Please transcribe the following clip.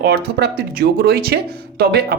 অর্থপ্রাপ্তির যোগ রয়েছে, তবে।